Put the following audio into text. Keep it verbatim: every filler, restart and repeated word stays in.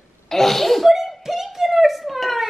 She's putting pink in our slime.